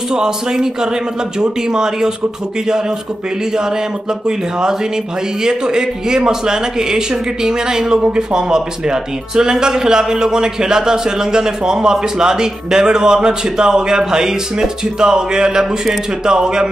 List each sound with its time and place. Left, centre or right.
0.1 s speech: right
5.4 s speech: right